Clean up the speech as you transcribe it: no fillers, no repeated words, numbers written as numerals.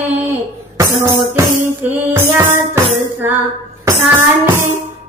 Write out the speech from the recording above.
छोटी सी या तुलसा।